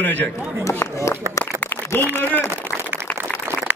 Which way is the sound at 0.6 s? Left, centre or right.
Left.